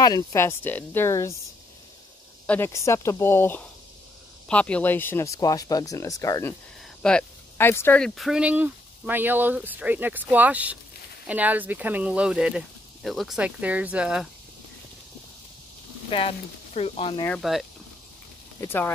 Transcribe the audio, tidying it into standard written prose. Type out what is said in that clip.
Not infested. There's an acceptable population of squash bugs in this garden. But I've started pruning my yellow straightneck squash, and now it is becoming loaded. It looks like there's a bad fruit on there, but it's all right.